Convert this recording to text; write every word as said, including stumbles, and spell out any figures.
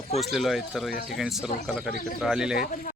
पोहोचलेलो आहे. तर या ठिकाणी सर्व कलाकार एकत्र आलेले आहेत.